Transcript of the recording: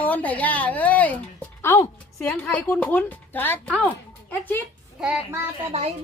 อนแต่ย่าเอ้ย เอ้า เสียงใครคุ้นๆ จัก เอ้า เอชชิด แขกมาแต่ไหน